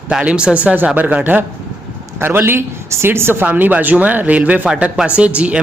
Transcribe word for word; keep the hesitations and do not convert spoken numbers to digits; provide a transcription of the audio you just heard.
તાલીમ સંસ્થા, સાબરકાંઠા, અરવલ્લી સીડ્સ ફાર્મની બાજુમાં, રેલવે ફાટક પાસે, જી.